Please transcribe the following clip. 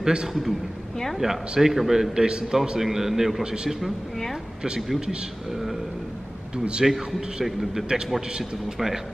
Best goed doen. Ja? Ja, zeker bij deze tentoonstelling Neoclassicisme, Ja. Classic Beauties, doen het zeker goed. Zeker de tekstbordjes zitten volgens mij echt